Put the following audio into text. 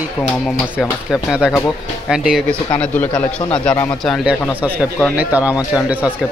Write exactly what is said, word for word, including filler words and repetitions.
আলাইকুম, মোহাম্মদ সিয়াম। আজকে আপনাদের দেখাবো অ্যান্টিকের কিছু কানের দুলের কালেকশন। আর যারা আমার চ্যানেলটি এখনও সাবস্ক্রাইব করেন নাই তারা আমার চ্যানেলটি সাবস্ক্রাইব।